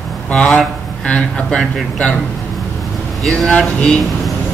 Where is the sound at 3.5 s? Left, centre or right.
Centre.